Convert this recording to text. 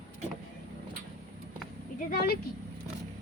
এটা তাহলে কি?